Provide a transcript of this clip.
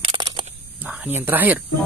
Nah, ini yang terakhir.